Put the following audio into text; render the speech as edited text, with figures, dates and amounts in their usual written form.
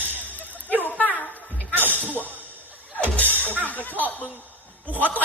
อยู่เปล่า ไอ้อ้าวชั่ว องค์หญิงก็ชอบมึง กูขอต่อย